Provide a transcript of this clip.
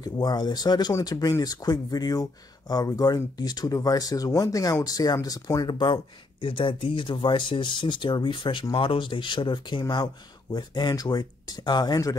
Wireless. So I just wanted to bring this quick video regarding these two devices. One thing I would say I'm disappointed about is that these devices, since they're refreshed models, they should have came out with Android.